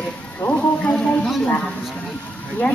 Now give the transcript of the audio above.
総合開会式は。宮